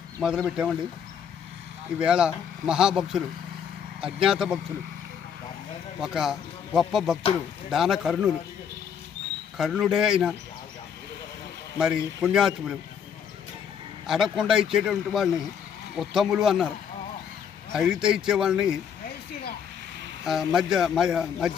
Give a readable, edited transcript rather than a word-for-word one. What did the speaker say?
మొదలుపెట్టామండి. ఈవేళ మహాభక్తులు, అజ్ఞాత భక్తులు, ఒక గొప్ప భక్తులు, దాన కర్ణులు, కర్ణుడే అయిన మరి పుణ్యాత్ములు, అడగకుండా ఇచ్చేటువంటి వాళ్ళని ఉత్తములు అన్నారు. అడిగితే ఇచ్చేవాళ్ళని మధ్య.